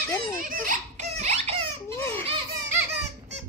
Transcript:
Give me. Yeah.